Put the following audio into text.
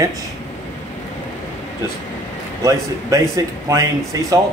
Just basic, plain sea salt.